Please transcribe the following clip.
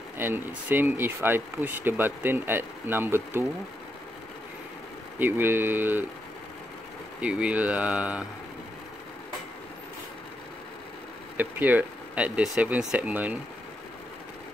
And same if I push the button at number 2, it will appear at the 7th segment.